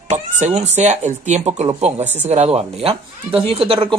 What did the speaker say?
Según sea el tiempo que lo pongas, es graduable, ¿ya? Entonces yo que te recomiendo.